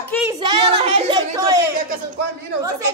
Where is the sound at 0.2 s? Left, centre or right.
Centre.